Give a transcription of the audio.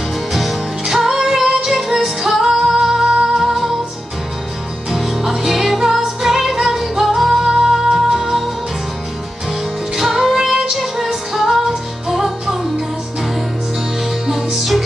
Good courage it was called, our heroes brave and bold. Good courage it was called upon that night, night.